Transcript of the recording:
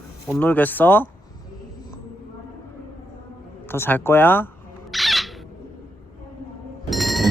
못 놀겠어? 더 잘 거야?